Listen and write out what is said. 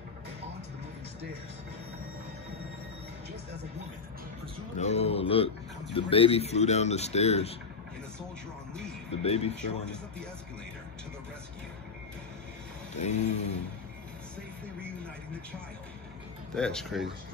And onto the moving stairs. Just as a woman, No, look. The baby flew down the stairs. And a soldier on leave The baby fell on charges up the escalator to the rescue. Dang. Safely reuniting the child. That's crazy.